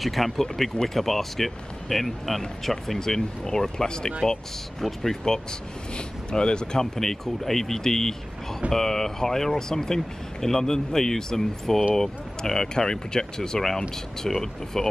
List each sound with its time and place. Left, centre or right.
0.0 s speech: centre
0.6 s speech: centre
5.2 s speech: left
7.0 s speech: centre